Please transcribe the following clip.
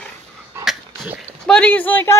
But he's like, I